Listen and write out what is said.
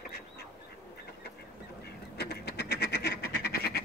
(no speech)